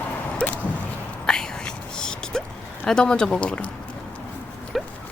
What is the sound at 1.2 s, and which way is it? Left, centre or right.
Whispering, centre.